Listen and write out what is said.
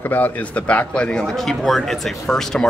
About is the backlighting on the keyboard. It's a first to market.